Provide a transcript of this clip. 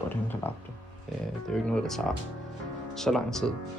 At han kan lappe det. Det er jo ikke noget, der tager så lang tid.